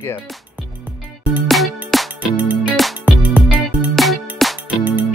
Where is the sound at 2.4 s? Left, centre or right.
Right.